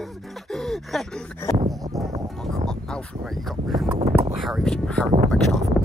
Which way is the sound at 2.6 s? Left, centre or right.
Centre.